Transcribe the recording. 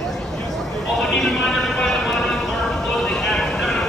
Also keep in mind, everybody, the monuments are closing at 7.